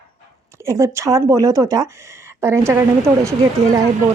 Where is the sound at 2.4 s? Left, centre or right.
Right.